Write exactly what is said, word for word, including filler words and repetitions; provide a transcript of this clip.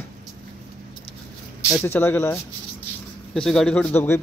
ऐसे चला के लाया, जैसे गाड़ी थोड़ी दब गई।